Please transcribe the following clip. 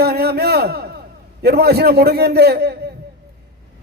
하면 여러분 아시나 모르겠는데.